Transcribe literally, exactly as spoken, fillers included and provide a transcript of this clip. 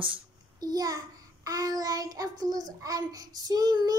Yeah, I like apples and swimming.